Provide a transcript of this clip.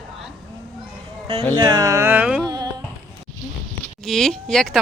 Hello. Gi, jak tam?